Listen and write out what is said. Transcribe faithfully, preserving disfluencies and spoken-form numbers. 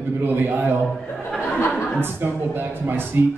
In the middle of the aisle and stumbled back to my seat.